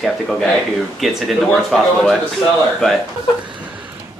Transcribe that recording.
Skeptical guy who gets it in the worst possible way. But.